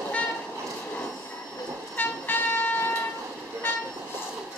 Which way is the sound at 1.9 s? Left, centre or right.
Left.